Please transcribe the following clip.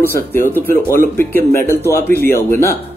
सकते हो तो फिर ओलंपिक के मेडल तो आप ही लिया होगे ना।